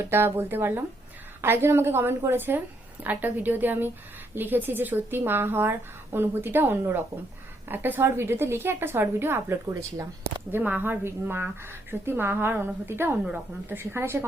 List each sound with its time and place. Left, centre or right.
0.0 s a woman's voice: right
10.5 s a woman's voice: right